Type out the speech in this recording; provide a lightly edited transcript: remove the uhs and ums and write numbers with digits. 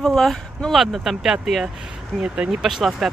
Ну ладно, там пятый я не пошла в пятый.